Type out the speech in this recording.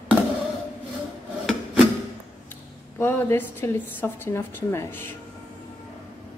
Boil this till it's soft enough to mash.